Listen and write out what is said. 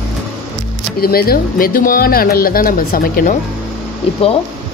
இது மெதுமான அனலில் தான் நம்ம சமைக்கணும். இப்போது